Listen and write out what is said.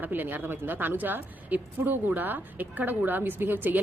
ఆడపిల్లని, అర్థమవుతుందా? తనుజ ఎప్పుడూ కూడా ఎక్కడ కూడా మిస్బిహేవ్.